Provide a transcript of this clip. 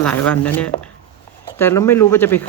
หลายวันนะเนี่ย แต่เราไม่รู้ว่าจะไป